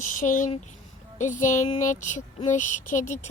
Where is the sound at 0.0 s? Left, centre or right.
Left.